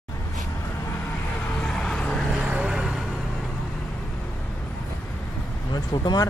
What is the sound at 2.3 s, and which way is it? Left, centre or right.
Vehicle, centre.